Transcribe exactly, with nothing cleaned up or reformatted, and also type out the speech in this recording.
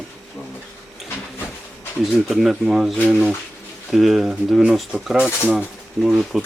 Із інтернет-магазину дев'яносто кратна, дуже.